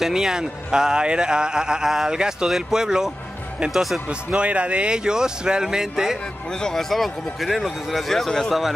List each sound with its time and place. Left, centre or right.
0.0 s speech: centre
4.1 s speech: right
6.6 s speech: centre